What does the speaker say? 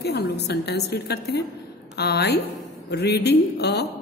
हम लोग sentence read करते हैं। I reading a